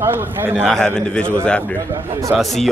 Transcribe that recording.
And then I have individuals after. So I'll see you.